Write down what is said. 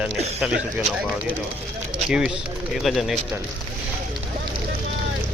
1041 રૂપિયાનો ભાવ છે. 21, 1041.